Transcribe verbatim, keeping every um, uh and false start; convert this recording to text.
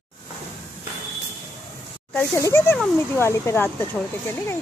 कल चली गई थी मम्मी दिवाली पे, रात को छोड़ के चली गई।